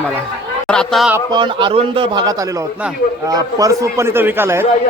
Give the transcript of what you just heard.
मला. तर आता आपण अरुंद भागात आलेलो आहोत ना. पर्स पण इथं विकायला आहेत.